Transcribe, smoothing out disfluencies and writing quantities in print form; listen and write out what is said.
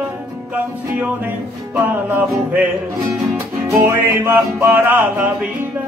Canciones para la mujer, poemas para la vida.